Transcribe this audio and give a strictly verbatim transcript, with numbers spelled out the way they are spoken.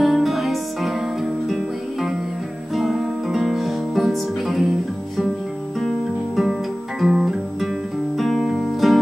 My skin the way your heart once beat for me.